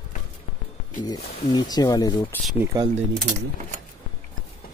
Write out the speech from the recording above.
ये नीचे वाले रूट्स निकाल देनी होगी।